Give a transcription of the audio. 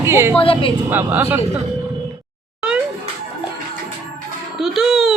খুব মজা পেয়েছি। বাবা। তুতু।